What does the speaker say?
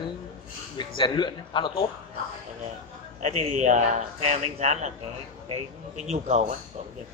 Việc rèn luyện ấy khá là tốt. Ok. Thế thì theo em đánh giá là cái nhu cầu ấy của cái việc.